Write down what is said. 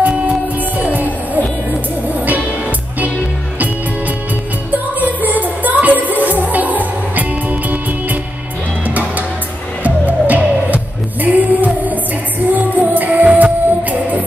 Don't give it up, don't give it up. You asked me to go.